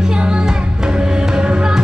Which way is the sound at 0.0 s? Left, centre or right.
Centre.